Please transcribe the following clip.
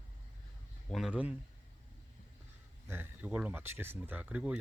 오늘은 네, 이걸로 마치겠습니다. 그리고.